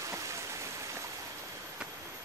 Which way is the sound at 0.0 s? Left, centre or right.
Right.